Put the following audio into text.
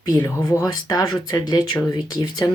пільгового стажу, це для чоловіків ця.